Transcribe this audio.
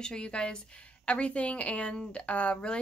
Show you guys everything and really